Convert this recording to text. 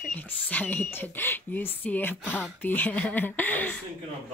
Excited. You see a puppy. I was thinking of.